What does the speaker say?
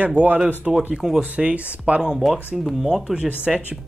E agora eu estou aqui com vocês para o unboxing do Moto G7.